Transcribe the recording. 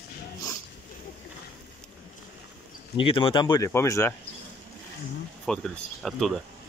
Никита, мы там были, помнишь, да? Угу. Фоткались оттуда.